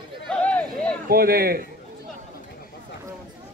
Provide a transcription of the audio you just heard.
இப்போது.